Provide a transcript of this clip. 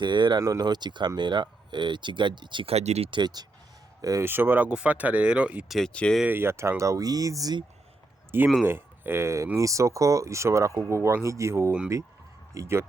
Tera noneho kikamera, kikagira iteke. Ushobora gufata rero iteke ya tangawizi imwe, mw'isoko ishobora kugurwa nk'1000 iryo.